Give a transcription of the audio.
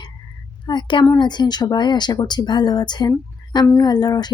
কেমন আছেন সবাই? আশা করছি ভালো আছেন। আমিও আল্লাহর অশেষ।